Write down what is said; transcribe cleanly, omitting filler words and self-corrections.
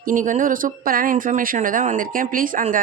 இன்றைக்கி வந்து ஒரு சூப்பரான இன்ஃபர்மேஷனோட தான் வந்திருக்கேன். ப்ளீஸ் அந்த